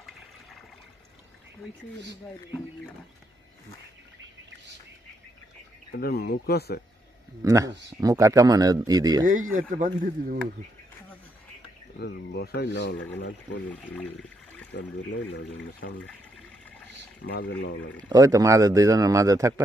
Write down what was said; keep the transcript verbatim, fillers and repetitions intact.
এটার মুখ আছে? না, মুখ আটকা মানে ই দিয়ে। এই একটা বান্ধিয়ে দিল। বসাই লওয়া লাগে না, পরে দিলেই লাগে না, সামনে মাঝে লওয়া লাগে। ওই তো মাঝে দুইজনের মাঝে থাকবে।